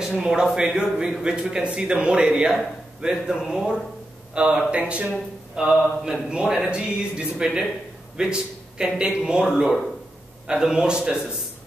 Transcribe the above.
Mode of failure, which we can see the more area where the more tension, more energy is dissipated, which can take more load at the more stresses.